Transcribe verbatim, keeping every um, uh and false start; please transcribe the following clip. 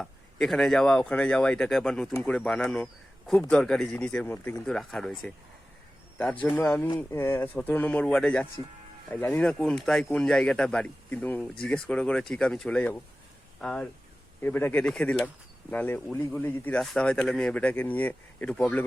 এখানে যাওয়া, ওখানে যাওয়া, এটাকে আবার নতুন করে বানানো খুব দরকারি জিনিসের মধ্যে কিন্তু রাখা রয়েছে। তার জন্য আমি সতেরো নম্বর ওয়ার্ডে যাচ্ছি। জানি না কোন তাই কোন জায়গাটা বাড়ি, কিন্তু জিজ্ঞেস করে করে ঠিক আমি চলে যাব। আর এ বেটাকে রেখে দিলাম, নাহলে উলি গুলি যদি রাস্তা হয় তাহলে আমি এ বেটাকে নিয়ে একটু প্রবলেম।